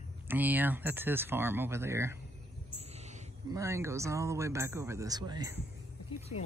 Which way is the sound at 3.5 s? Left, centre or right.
Centre.